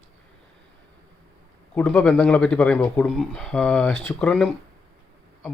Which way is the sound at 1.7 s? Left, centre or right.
Centre.